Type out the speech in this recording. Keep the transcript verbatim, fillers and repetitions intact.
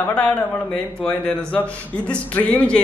അവിടെയാണ് നമ്മുടെ main point. So ഇത് സ്ട്രീം.